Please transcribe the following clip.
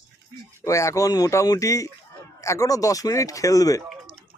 ও এখন মোটামুটি এখনও 10 মিনিট খেলবে।